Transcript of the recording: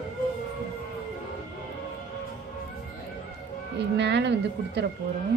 இது மேலே வந்து கொடுத்துட போகிறோம்.